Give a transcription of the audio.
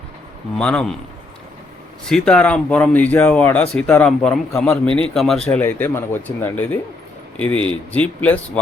మనం Sitarampuram, Vijayawada Sitarampuram mini commercial అయితే మనకు వచ్చిందండి. ఇది G+1.